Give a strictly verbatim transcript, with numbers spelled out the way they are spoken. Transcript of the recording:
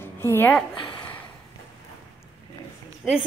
Yep. This